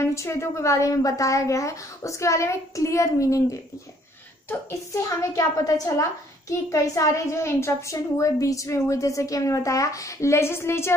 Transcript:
अनुच्छेदों के बारे में बताया गया है उसके बारे में क्लियर मीनिंग देती है। तो इससे हमें क्या पता चला कि कई सारे जो है इंटरप्शन हुए बीच में हुए, जैसे कि हमने बताया लेजिस्लेचर।